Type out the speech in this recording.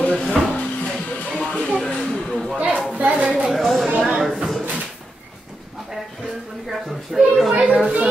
That's better than Golden Nuts. My bag, let me grab some plates.